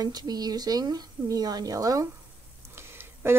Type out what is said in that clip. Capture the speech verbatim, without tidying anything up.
I'm going to be using neon yellow. By the